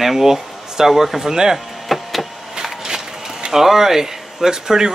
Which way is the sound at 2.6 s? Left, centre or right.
Centre.